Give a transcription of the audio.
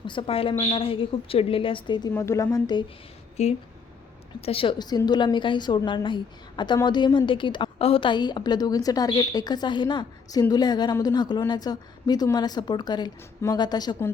असं पाहायला मिळणार आहे की खूप चिडलेली असते ती. मधूला म्हणते की त्या सिंधूला मी काही सोडणार नाही. आता मधुही म्हणते की अहो ताई, आपल्या दोघींचं टार्गेट एकच आहे ना, सिंधूला ह्या घरामधून हकलवण्याचं, मी तुम्हाला सपोर्ट करेल. मग आता.